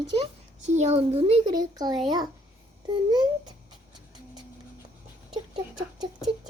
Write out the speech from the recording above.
이제 귀여운 눈을 그릴 거예요. 눈은 쫙쫙쫙쫙쫙.